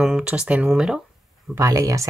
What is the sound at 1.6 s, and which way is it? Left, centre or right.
Speech, right.